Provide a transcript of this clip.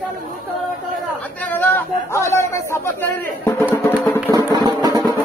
అంతే కదా. అలాగే సపత్లైరి.